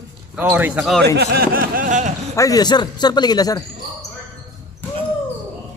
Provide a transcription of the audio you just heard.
Naka-orange, naka-orange. Ay, di, sir. Sir, paligid la, sir.